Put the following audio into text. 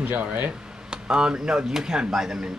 Gel, right? No, you can't buy them in.